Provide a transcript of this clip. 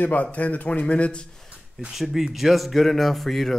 About 10 to 20 minutes. It should be just good enough for you to